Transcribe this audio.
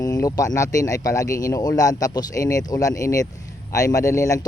Lupa natin ay palaging inuulan, tapos init, ulan, init, ay madali lang.